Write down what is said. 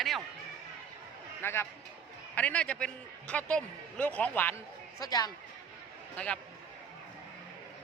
แนว นะครับ อันนี้น่าจะเป็นข้าวต้มหรือของหวานสักอย่าง นะครับ